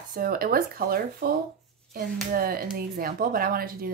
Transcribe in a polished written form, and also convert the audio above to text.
So it was colorful in the example, but I wanted to do